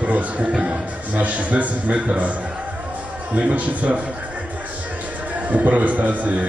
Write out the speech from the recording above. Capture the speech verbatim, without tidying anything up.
Prva skupina na šezdeset metara plimačica. U prvoj stazi je